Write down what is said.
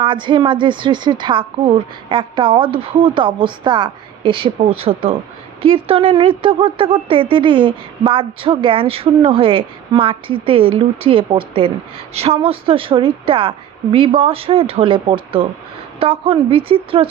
মাঝে মাঝে শ্রী শ্রী ঠাকুর একটা অদ্ভুত অবস্থা এসে পৌঁছত। কীর্তনে নৃত্য করতে করতে তিনি বাহ্য জ্ঞানশূন্য হয়ে মাটিতে লুটিয়ে পড়তেন, সমস্ত শরীরটা বিবশ হয়ে ঢলে পড়ত। তখন বিচিত্র।